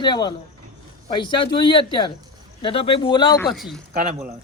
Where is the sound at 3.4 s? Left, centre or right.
Centre.